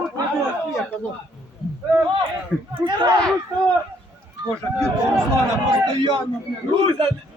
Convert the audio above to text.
Боже, б'ють Руслана постоянно, блядь.